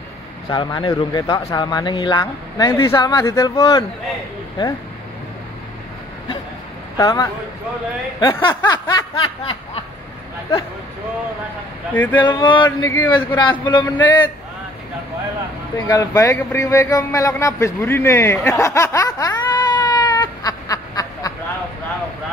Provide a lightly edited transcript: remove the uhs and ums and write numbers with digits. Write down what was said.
Salmane urung ketok, Salmane ngilang. Neng ndi Salma ditelepon? Heh? Salma. Ditelepon niki wis kurang 10 menit. Tinggal bae kepriwe ke melok nabis burine.